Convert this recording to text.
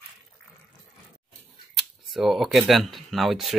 So okay, then now it's